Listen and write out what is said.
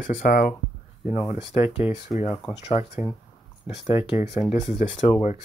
This is how, you know, the staircase we are constructing the staircase, and this is the steelworks.